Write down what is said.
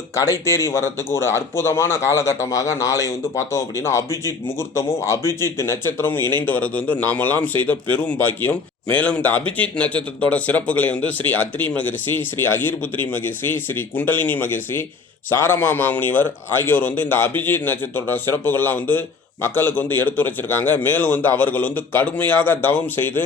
கடை தேறி வர்றதுக்கு ஒரு அற்புதமான காலகட்டமாக நாளை வந்து பார்த்தோம் அப்படின்னா அபிஜித் முகூர்த்தமும் அபிஜித் நட்சத்திரமும் இணைந்து வர்றது வந்து நாமெல்லாம் செய்த பெரும் பாக்கியம். மேலும் இந்த அபிஜித் நட்சத்திரத்தோட சிறப்புகளை வந்து ஸ்ரீ அத்ரி மகரிஷி, ஸ்ரீ அகிர்புத்ரி மகரிஷி, ஸ்ரீ குண்டலினி மகரிஷி, சாரமா மாமுனிவர் ஆகியோர் வந்து இந்த அபிஜித் நட்சத்திரத்தோட சிறப்புகள்லாம் வந்து மக்களுக்கு வந்து எடுத்துரைச்சிருக்காங்க. மேலும் வந்து அவர்கள் வந்து கடுமையாக தவம் செய்து